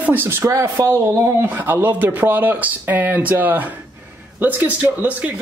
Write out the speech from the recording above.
Definitely subscribe, follow along. I love their products, and let's get